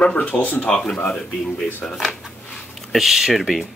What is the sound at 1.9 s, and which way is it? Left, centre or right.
Speech, centre.